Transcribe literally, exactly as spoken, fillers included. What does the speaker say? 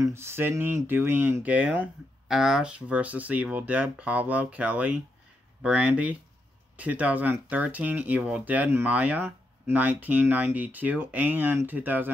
Sidney, Dewey, and Gale, Ash versus. Evil Dead, Pablo, Kelly, Brandy, two thousand thirteen, Evil Dead, Maya, nineteen ninety-two, and two thousand.